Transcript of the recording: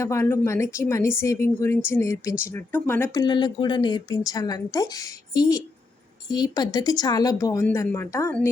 వాళ్ళు మనకి money saving గురించి నేర్పించినట్టు మన పిల్లలకు కూడా నేర్పించాలంటే ఈ పద్ధతి చాలా బాగుందన్నమాట.